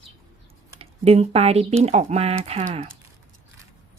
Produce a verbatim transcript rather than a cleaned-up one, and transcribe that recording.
ดึงปลายริบบิ้นออกมาค่ะ